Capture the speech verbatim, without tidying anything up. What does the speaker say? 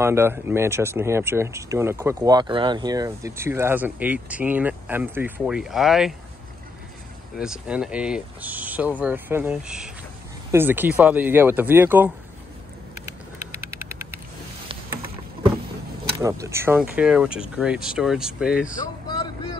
Honda in Manchester, New Hampshire. Just doing a quick walk around here of the two thousand eighteen M three forty i. It is in a silver finish. This is the key fob that you get with the vehicle. Open up the trunk here, which is great storage space.